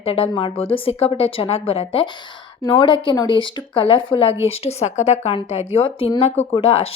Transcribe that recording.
ಮೆಥಡಲ್ಲಿ ಮಾಡ್ಬೋದು, ಸಿಕ್ಕಾಪಟ್ಟೆ ಚೆನ್ನಾಗಿ ಬರುತ್ತೆ. ನೋಡೋಕ್ಕೆ ನೋಡಿ ಎಷ್ಟು ಕಲರ್ಫುಲ್ಲಾಗಿ ಎಷ್ಟು ಸಖತ್ತಾಗಿ ಕಾಣ್ತಾ ಇದೆಯೋ, ತಿನ್ನೋಕ್ಕೂ ಕೂಡ ಅಷ್ಟು.